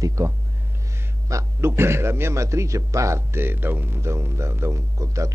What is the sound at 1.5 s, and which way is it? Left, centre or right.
A man's voice, right.